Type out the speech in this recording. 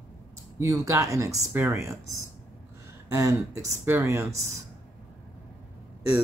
You've gotten experience, and experience is